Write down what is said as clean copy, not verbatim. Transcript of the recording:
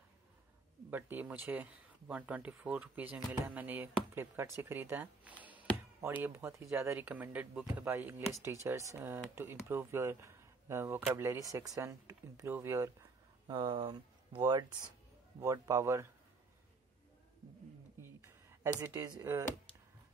But ये मुझे 124 rupees में मिला है। मैंने ये फ्लिपकार्ट से ख़रीदा है और ये बहुत ही ज़्यादा रिकमेंडेड बुक है by English teachers to improve your vocabulary section, to improve your words, word power, as it is.